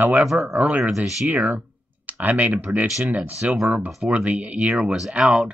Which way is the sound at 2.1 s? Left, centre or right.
Right.